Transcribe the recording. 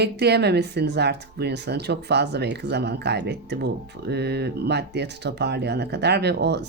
Bekleyememişsiniz artık bu insanı. Çok fazla belki zaman kaybetti bu maddiyatı toparlayana kadar ve o